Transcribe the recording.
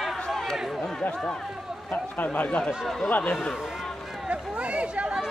Já deu. Já está. Já, mas já, estou lá dentro. Depois já lá.